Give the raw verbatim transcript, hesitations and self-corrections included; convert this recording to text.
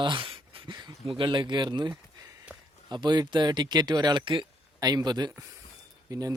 മുകളിലേക്ക് കയറുന്നു. അപ്പോൾ ഇവിടുത്തെ ടിക്കറ്റ് ഒരാൾക്ക് അമ്പത്. പിന്നെ.